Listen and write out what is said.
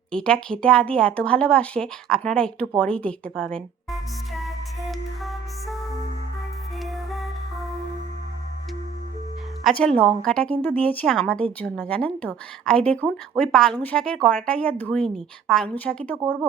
এটা খেতে আদি এত ভালোবাসে, আপনারা একটু পরেই দেখতে পাবেন। Abstract hip hop song, I feel at home. আচ্ছা, লঙ্কাটা কিন্তু দিয়েছি আমাদের জন্য, জানেন তো। আর দেখুন, ওই পালং শাকের কড়াটাই আর ধুইনি, পালং শাকই তো করবো।